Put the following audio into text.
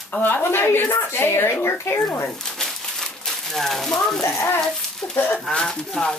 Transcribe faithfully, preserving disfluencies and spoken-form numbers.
Well, no, Oh, I think it'd be you're not stale. Sharon. You're Carolyn. No. Mom to us. I'm not.